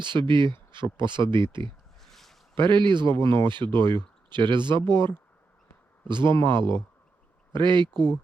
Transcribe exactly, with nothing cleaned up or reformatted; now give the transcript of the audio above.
Собі, щоб посадити. Перелізло воно осюдою через забор, зламало рейку.